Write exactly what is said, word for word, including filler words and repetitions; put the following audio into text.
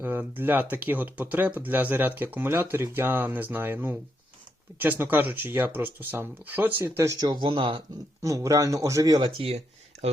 Для таких от потреб, для зарядки акумуляторів, я не знаю. Ну, чесно кажучи, я просто сам в шоці. Те, що вона, ну, реально оживила ті.